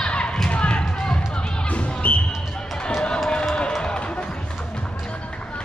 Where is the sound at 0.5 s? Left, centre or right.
Left.